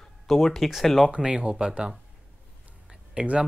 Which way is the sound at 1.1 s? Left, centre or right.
Right.